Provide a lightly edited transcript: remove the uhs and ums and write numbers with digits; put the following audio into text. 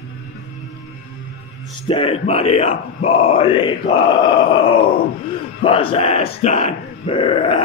Stigma diabolicum, possessed and.